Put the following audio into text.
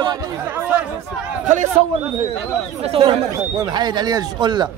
خليه يصور البهيم. المهم حيد عليا القلة.